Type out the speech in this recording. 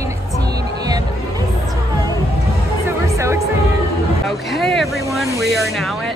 Teen, and Miss tonight. So we're so excited. Okay, everyone, we are now at